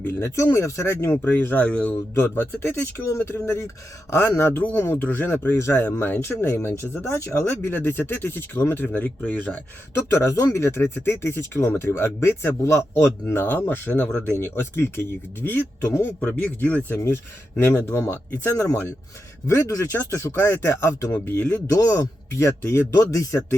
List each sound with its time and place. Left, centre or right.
0.0 s speech: left
4.5 s speech: left
5.5 s speech: left
7.7 s speech: left
10.3 s speech: left
17.6 s speech: left
21.8 s speech: left